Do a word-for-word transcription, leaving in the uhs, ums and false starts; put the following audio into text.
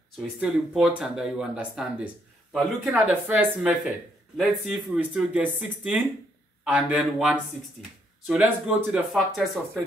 So it's still important that you understand this. But looking at the first method, let's see if we still get sixteen and then one sixty. So let's go to the factors of